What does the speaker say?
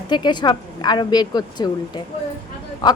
থেকে সব আরো বের করছে উল্টে।